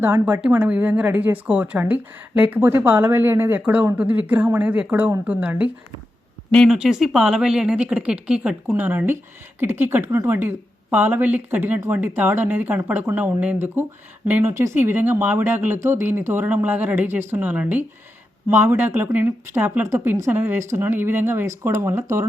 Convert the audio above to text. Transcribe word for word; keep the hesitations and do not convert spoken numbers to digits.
దాన్ని బట్టి మనం ఈ విధంగా రెడీ చేసుకోవచ్చు అండి. లేకపోతే పాలవెల్లి అనేది ఎక్కడో ఉంటుంది, విగ్రహం అనేది ఎక్కడో ఉంటుందండి. నేను వచ్చేసి పాలవెల్లి అనేది ఇక్కడ కిటికీ కట్టుకున్నానండి. కిటికీ కట్టుకున్నటువంటి పాలవెల్లికి కట్టినటువంటి తాడు అనేది కనపడకుండా ఉండేందుకు నేను వచ్చేసి ఈ విధంగా మామిడాకులతో దీన్ని తోరణంలాగా రెడీ చేస్తున్నానండి. మామిడాకులకు నేను స్టాప్లర్తో పిన్స్ అనేది వేస్తున్నాను. ఈ విధంగా వేసుకోవడం వల్ల తోరణం.